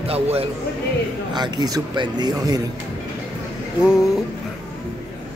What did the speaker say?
Está bueno. Aquí suspendido, miren.